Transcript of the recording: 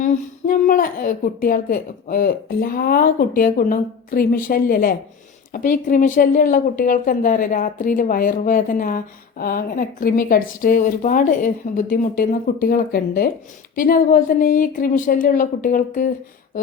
നമ്മളെ കുട്ടികൾക്ക്, എല്ലാ കുട്ടികൾക്കും ഉണ്ടാവും കൃമിശല്യം അല്ലേ? അപ്പോൾ ഈ കൃമിശല്യമുള്ള കുട്ടികൾക്ക് എന്താ പറയുക, രാത്രിയിൽ വയറുവേദന, അങ്ങനെ കൃമി കടിച്ചിട്ട് ഒരുപാട് ബുദ്ധിമുട്ടുന്ന കുട്ടികളൊക്കെ ഉണ്ട്. പിന്നെ അതുപോലെ തന്നെ ഈ കൃമിശല്യമുള്ള കുട്ടികൾക്ക്